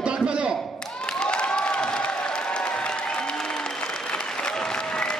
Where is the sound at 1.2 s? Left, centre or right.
Left.